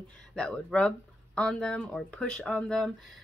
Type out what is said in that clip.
That would rub on them or push on them.